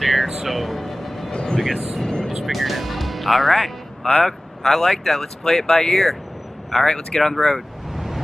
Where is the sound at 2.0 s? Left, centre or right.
Left.